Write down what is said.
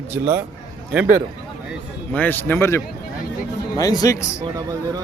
జిల్లా. ఏం పేరు? మహేష్. నెంబర్ చెప్పు. 96. 400.